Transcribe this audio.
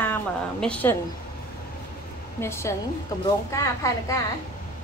Mission គម្រោងការផែនការ។